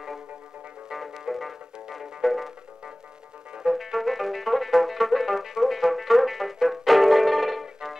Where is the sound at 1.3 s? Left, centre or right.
Centre.